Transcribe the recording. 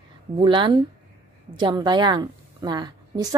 bulan, jam tayang. Nah,